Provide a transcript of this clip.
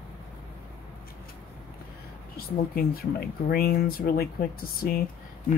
Just looking through my greens really quick to see.